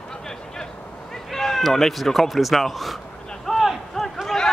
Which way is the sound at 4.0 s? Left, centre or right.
Centre.